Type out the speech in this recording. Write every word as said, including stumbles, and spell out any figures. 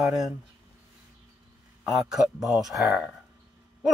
In, I cut boss hair.